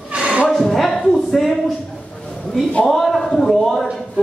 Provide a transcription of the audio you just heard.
Nós repusemos hora por hora de